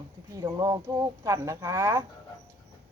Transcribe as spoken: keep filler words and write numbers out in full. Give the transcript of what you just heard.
พี่ๆน้องๆทุกท่านนะคะ